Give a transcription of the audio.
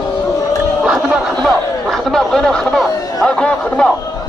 الخدمة الخدمة الخدمة، بغينا الخدمة، أقول الخدمة.